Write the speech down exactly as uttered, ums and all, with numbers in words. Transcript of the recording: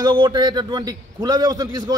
అణగగొట్టేటటువంటి కుల వ్యవస్థను తీసుకో.